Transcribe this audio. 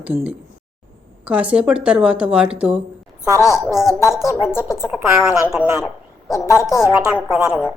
కాసేపటి తర్వాత వాటితో, సరే, మీ ఇద్దరికీ బుజ్జి పిచ్చుక కావాలంటున్నారు. ఇద్దరికీ ఇవ్వటం కుదరదు.